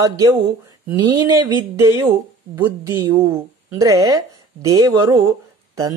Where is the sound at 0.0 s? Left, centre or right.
Centre.